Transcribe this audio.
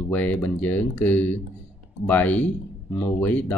V របស់យើងគឺ3 1។